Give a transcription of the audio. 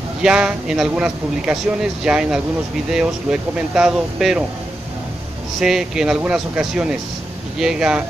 Ya en algunas publicaciones, ya en algunos videos lo he comentado, pero sé que en algunas ocasiones llega